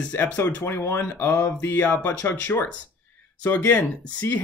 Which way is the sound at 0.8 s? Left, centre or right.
Left.